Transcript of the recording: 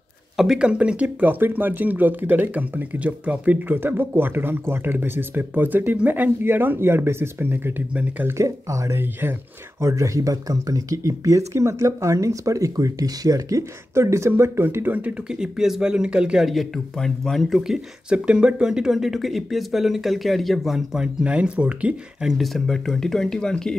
अभी कंपनी की profit margin growth की तरह कंपनी की जो प्रॉफिट ग्रोथ है वो quarter on quarter basis पे पॉजिटिव में and year on year basis पे नेगेटिव में निकल के आ रही है। और रही बात कंपनी की ईपीएस की, मतलब earnings per equity share की, तो दिसंबर 2022 की ईपीएस वैल्यू निकल के आ रही है 2.12 की, सितंबर 2022 की ईपीएस वैल्यू निकल के आ रही है 1.94 की एंड दिसंबर 2021 की।